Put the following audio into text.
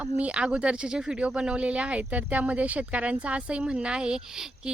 मी अगोदरचे जे व्हिडिओ बनवलेले आहेत तर त्यामध्ये शेतकऱ्यांचं असंही म्हणणं आहे की